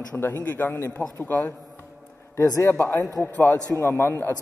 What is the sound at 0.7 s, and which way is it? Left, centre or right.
A man's voice, left.